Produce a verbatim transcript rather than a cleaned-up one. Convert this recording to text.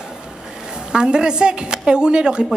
Andresek egunero jipoi.